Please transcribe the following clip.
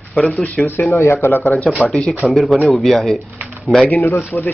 परंतु शिवसेना या कलाकारांच्या पाठीशी खंबीरपणे उभी आहे. मॅगी नूडल्समध्ये.